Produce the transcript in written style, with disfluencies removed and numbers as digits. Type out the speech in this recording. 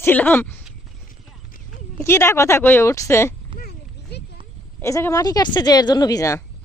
ছিলাম কিরা কথা কয়ে উঠছে। এ জায়গায় মাটি কাটছে যে এর জন্য ভিজা।